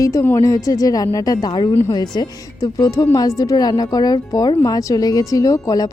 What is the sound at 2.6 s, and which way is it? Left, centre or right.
Speech, left.